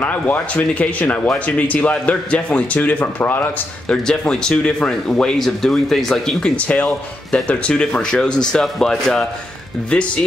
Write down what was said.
I watch Vindication, I watch MDT Live, they're definitely two different products. They're definitely two different ways of doing things. Like, you can tell that they're two different shows and stuff, but this